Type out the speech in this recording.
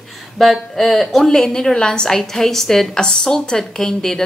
But only in Netherlands I tasted a salted candy.